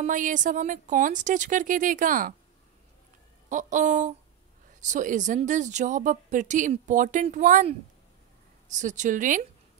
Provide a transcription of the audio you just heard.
ये सब हमें कौन स्टिच करके देगा? Oh, so isn't this job a pretty important one? So children,